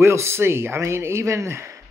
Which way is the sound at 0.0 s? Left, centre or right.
Right.